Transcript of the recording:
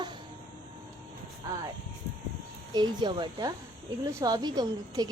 আর এই জবাটা, এগুলো সবই তমলুক থেকে।